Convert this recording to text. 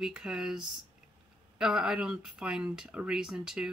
Because I don't find a reason to.